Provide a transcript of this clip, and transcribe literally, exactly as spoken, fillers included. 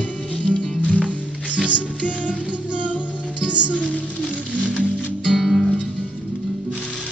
Sous ces quelques notes qui sauvent la vie.